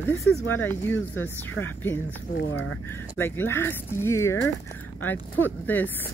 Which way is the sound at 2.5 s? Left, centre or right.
Left.